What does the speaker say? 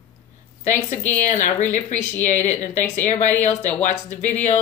Thanks again. I really appreciate it. And thanks to everybody else that watches the video.